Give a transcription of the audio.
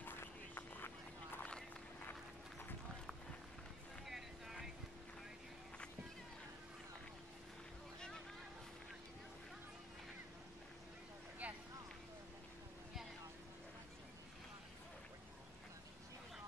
Yes. Yes.